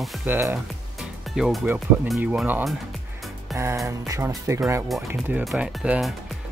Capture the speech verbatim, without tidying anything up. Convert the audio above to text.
Off the, the old wheel, putting the new one on, and trying to figure out what I can do about the